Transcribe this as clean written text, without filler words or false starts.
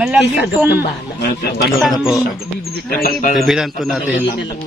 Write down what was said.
Malaki pong Ano po? Bibilan po natin.